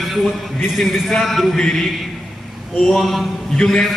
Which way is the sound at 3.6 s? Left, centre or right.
Centre.